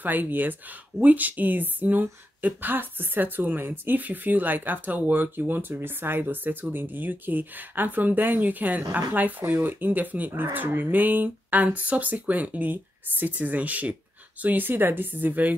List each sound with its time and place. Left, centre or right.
0.0 s speech: right